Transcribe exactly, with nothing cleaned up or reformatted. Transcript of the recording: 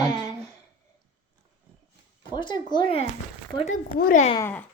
Pójdź do góry, pójdź do górę.